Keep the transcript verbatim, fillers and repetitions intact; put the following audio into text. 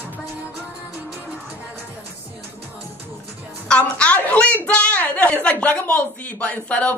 I'm actually dead. It's like Dragon Ball Z, but instead of